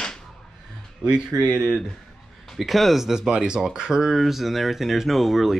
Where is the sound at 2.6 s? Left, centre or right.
Centre.